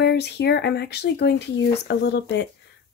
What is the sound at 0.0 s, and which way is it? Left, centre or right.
Speech, left.